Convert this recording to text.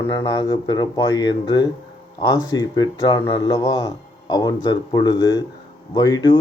மன்னனாக பிறப்பாய் என்று ஆசி பெற்றான் அல்லவா? அவன் தற்பொழுது.